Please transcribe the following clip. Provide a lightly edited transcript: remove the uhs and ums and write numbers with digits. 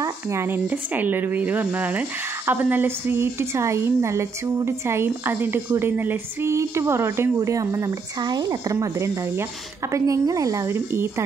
ഞാൻ എന്റെ സ്റ്റൈലിലൊരു പേര് പറഞ്ഞതാണ്. അപ്പം നല്ല സ്വീറ്റ് ചായയും നല്ല ചൂട് ചായയും അതിന്റെ കൂടെ നല്ല സ്വീറ്റ് പൊറോട്ടയും കൂടി ആകുമ്പോൾ നമ്മുടെ ചായയിൽ അത്ര മധുരം ഉണ്ടാവില്ല. അപ്പം ഞങ്ങളെല്ലാവരും ഈ